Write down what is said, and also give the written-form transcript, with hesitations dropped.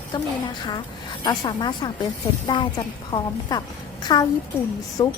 ก็มีนะคะ เราสามารถสั่งเป็นเซตได้จะพร้อมกับข้าวญี่ปุ่นซุป